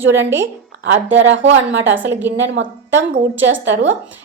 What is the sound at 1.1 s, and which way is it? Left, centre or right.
Speech, right.